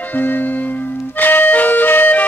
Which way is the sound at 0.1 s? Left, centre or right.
Left.